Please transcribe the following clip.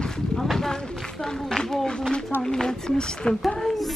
Ama ben İstanbul gibi olduğunu tahmin etmiştim.